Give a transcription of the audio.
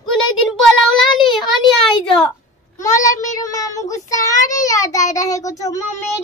कुनै दिन बोलाउला नि, अनि आइज। मलाई मेरो मामुको साह्रै याद आइरहेको छ। म।